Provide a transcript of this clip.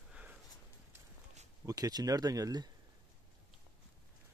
Bu keçi nereden geldi?